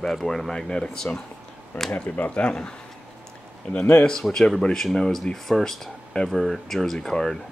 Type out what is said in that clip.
Bad boy in a magnetic, so very happy about that one. And then this, which everybody should know, is the first ever jersey card.